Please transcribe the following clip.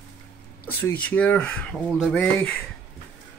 Switch here all the way.